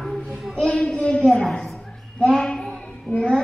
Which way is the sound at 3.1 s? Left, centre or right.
Centre.